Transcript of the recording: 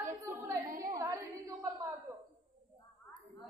कुल्हाड़ी के ऊपर मार दो।